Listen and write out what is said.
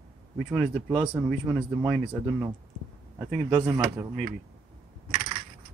Which one is the plus and which one is the minus? I don't know. I think it doesn't matter, maybe.